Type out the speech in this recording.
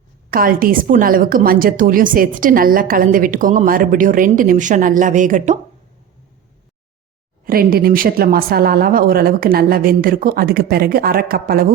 1/4 teaspoon அளவுக்கு மஞ்சத்தூளையும் சேர்த்துட்டு நல்லா கலந்து விட்டுக்கோங்க. மறுபடியும் 2 நிமிஷம் நல்லா வேகட்டும். 2 நிமிஷத்தில் மசாலாலாம் ஓரளவுக்கு நல்லா வெந்திருக்கும். அதுக்கு பிறகு அரை கப் அளவு